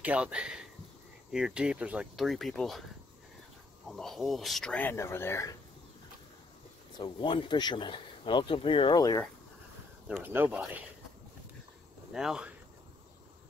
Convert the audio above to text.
Out here deep, there's like 3 people on the whole strand over there. So one fisherman. I looked up here earlier, there was nobody. But now,